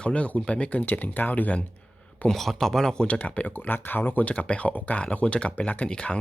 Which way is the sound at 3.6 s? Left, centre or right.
Left.